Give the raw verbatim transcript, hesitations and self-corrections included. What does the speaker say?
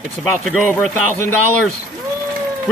It's about to go over a thousand dollars.